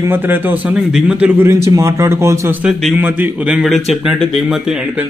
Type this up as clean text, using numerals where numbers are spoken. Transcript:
దిగుమతులు అయితే వస్తున్నాయి. దిగుమతుల గురించి మాట్లాడుకోవాల్సి వస్తే దిగుమతి ఉదయం వీడియో చెప్పినట్టు దిగుమతి ఎండిపోయిన.